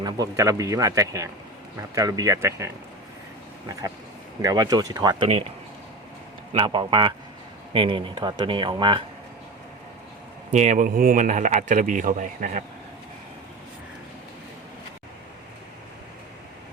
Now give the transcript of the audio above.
นะพวกจระบีมันอาจจะแห้งนะครับจระบีอาจจะแห้ง นะครับ เดี๋ยวว่าโจสิถอดตัวนี้ นะครับออกมา นี่นี่นี่ถอดตัวนี้ออกมา แง่เบิ่งหูมันนะแล้วอัดจระบีเข้าไปนะครับ